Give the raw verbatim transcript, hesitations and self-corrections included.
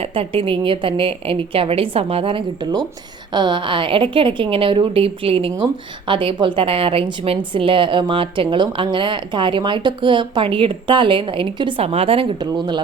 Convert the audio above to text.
തട്ടി നീങ്ങിയാൽ തന്നെ എനിക്ക് അവിടെയും സമാധാനം കിട്ടുള്ളൂ. ഇടയ്ക്കിടയ്ക്ക് ഇങ്ങനെ ഒരു ഡീപ്പ് ക്ലീനിങ്ങും അതേപോലെ തന്നെ അറേഞ്ച്മെൻറ്റ്സിൽ മാറ്റങ്ങളും അങ്ങനെ കാര്യമായിട്ടൊക്കെ പണിയെടുത്താലേ എനിക്കൊരു സമാധാനം കിട്ടുള്ളൂ എന്നുള്ളത്.